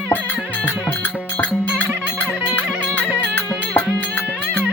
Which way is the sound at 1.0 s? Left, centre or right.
Left.